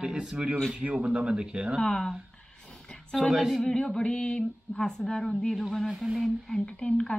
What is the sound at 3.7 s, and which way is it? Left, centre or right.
Speech, centre.